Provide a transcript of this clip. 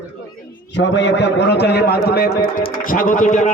সবাই একটা করতালির মাধ্যমে স্বাগত জানান।